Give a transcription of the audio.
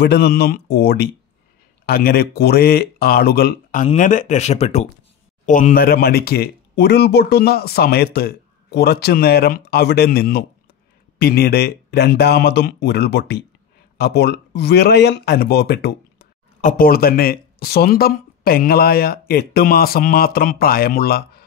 അവിടെ നിന്നും ഓടി. അങ്ങനെ കുറേ ആളുകൾ അങ്ങനെ രക്ഷപ്പെട്ടു. 1:30 മണിക്ക് ഉരുൾപൊട്ടുന്ന സമയത്ത് കുറച്ചു നേരം അവിടെ നിന്നു. പിന്നീട് രണ്ടാമതും ഉരുൾപൊട്ടി. അപ്പോൾ വിറയൽ അനുഭവപ്പെട്ടു. അപ്പോൾ തന്നെ സ്വന്തം പെങ്ങളായ 8 മാസം മാത്രം പ്രായമുള്ള